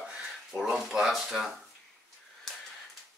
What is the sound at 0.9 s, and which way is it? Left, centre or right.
Speech, centre.